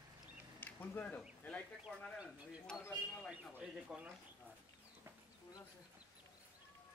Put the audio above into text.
ফুল করে দাও। এই লাইটটা কর্নারে আনেন, ওই সানগ্লাসের লাইট না। এই যে কর্নার। ফুল আছে।